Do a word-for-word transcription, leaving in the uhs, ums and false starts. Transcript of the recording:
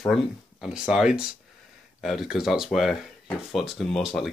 Front and the sides, uh, because that's where your foot's gonna most likely.